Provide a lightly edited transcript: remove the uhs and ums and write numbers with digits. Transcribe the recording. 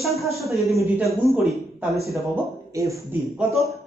সংখ্যার সাথে যদি আমি ডিটা গুণ করি তাহলে সেটা পাবো এফ ডি। কত?